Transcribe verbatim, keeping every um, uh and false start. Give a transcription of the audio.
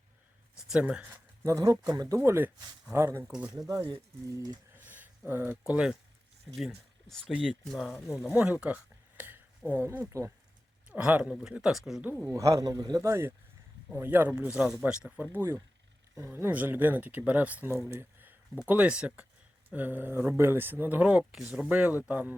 З цими надгробками доволі гарненько виглядає. І е, коли він стоїть на, ну, на могилках, о, ну, то гарно виглядає, так скажу, ду- гарно виглядає. О, я роблю зразу, бачите, фарбую. О, ну, вже людина тільки бере, встановлює. Бо колись як е, робилися надгробки, зробили там.